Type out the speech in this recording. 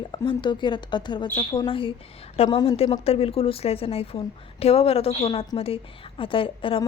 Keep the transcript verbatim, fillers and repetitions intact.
म्हणतो की रत अथर्वचा फोन आहे. रमा म्हणते, मग तर बिलकुल उचलायचा नाही फोन, ठेवा बरं तो फोन आतमध्ये. आता रमा.